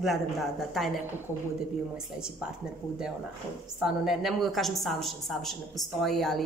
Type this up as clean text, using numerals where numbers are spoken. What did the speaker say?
Gledam da taj neko ko bude bio moj sledeći partner bude onako, stvarno ne mogu da kažem savršen, savršen ne postoji, ali.